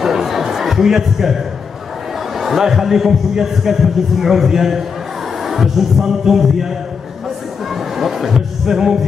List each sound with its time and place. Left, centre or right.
0.0 s music: centre
2.3 s a man's voice: centre
7.7 s speech: centre